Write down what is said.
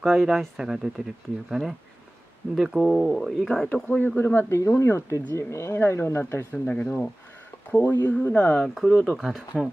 会らしさが出てるっていうかね。で、こう、意外とこういう車って色によって地味な色になったりするんだけど、こういう風な黒とかの